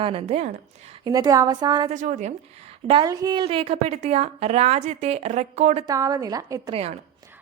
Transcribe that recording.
നന്ദയാണ്. ഇന്നത്തെ അവസാനത്തെ ചോദ്യം, ഡൽഹിയിൽ രേഖപ്പെടുത്തിയ രാജ്യത്തെ റെക്കോർഡ് താപനില എത്രയാണ്?